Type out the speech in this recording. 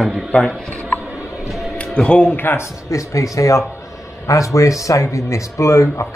Sanded back. The Horncast, this piece here, as we're saving this blue, I've